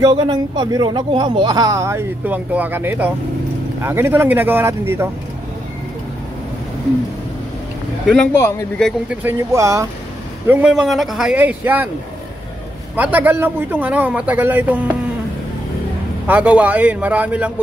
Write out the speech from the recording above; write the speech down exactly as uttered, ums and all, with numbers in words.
Ka ng pabiro, nakuha mo, ay, tuwang-tuwa ka na ito. Ah, ganito lang ginagawa natin dito. Hmm. Yun lang po, ang ibigay kong tip sa inyo po ah. Yung may mga naka-high ace yan. Matagal na po itong ano, matagal na itong ah, gawain. Marami lang po.